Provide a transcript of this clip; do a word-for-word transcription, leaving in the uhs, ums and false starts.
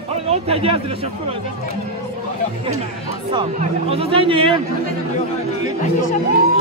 Ott egy ezres a földön. Az az enyém!